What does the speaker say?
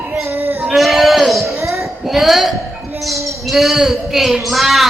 รือ ลือ ลือ เก่งมาก